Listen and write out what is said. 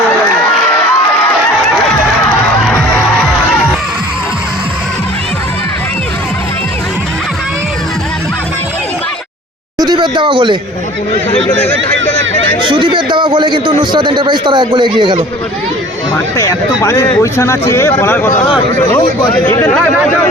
সুদীপের দেওয়া গোলে, সুদীপের দেওয়া গোলে কিন্তু নুসরাত এন্টারপ্রাইজ তারা এক গোলে এগিয়ে গেল। মাঠটা এত বাজে পজিশন আছে, বলার কথা নয়।